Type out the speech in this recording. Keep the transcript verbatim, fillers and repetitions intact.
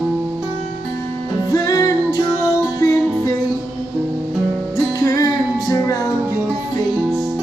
I've learned to open fate the curves around your face.